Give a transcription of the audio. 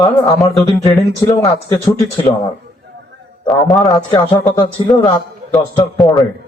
আমার দুদিন ট্রেনিং ছিল এবং আজকে ছুটি ছিল আমার। তো আমার আজকে আসার কথা ছিল রাত 10টার পরে।